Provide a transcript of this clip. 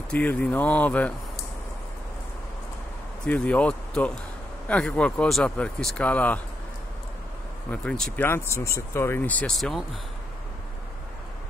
Tir di 9, tir di 8 e anche qualcosa per chi scala come principiante, c'è un settore initiation.